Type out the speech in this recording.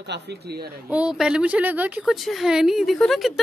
काफी क्लियर है। ओ पहले मुझे लगा कि कुछ है नहीं, देखो ना कितना।